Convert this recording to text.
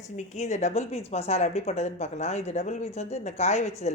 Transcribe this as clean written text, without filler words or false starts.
இன்றைக்கி இந்த double beans masala எப்படி பண்ணுறதுன்னு பார்க்கலாம். இது டபுள் பீன்ஸ் வந்து இந்த காய வச்சது.